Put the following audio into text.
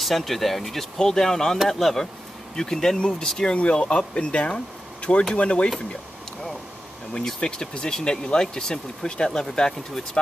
Center there, and you just pull down on that lever. You can then move the steering wheel up and down, toward you and away from you. Oh. And when you fix the position that you like, just simply push that lever back into its spot.